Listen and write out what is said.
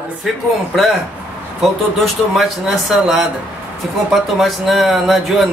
Fui comprar, faltou dois tomates na salada. Fui comprar tomate na Dionelli.